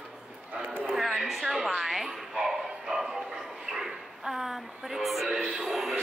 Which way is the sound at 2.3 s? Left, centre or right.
Centre.